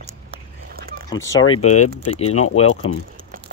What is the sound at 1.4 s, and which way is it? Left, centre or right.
Speech, left.